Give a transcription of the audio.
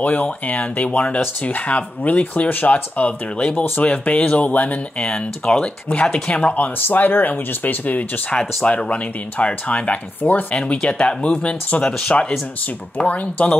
Oil, and they wanted us to have really clear shots of their label. So we have basil, lemon, and garlic. We had the camera on the slider, and we just basically just had the slider running the entire time back and forth, and we get that movement so that the shot isn't super boring. So on the